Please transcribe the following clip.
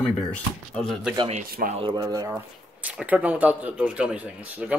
Gummy bears. Oh, the gummy smiles or whatever they are. I could have done without those gummy things. The gummy.